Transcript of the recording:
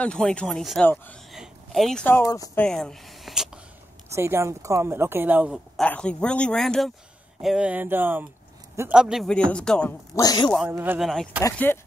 In 2020, so any Star Wars fan, say down in the comment. Okay, that was actually really random, and this update video is going way longer than I expected.